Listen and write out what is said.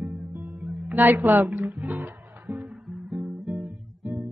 Nightclub.